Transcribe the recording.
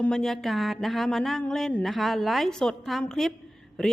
บรรยากาศนะคะ มานั่งเล่นนะคะไลฟ์สดทำคลิป